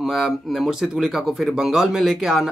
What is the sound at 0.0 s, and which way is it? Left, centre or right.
Speech, centre.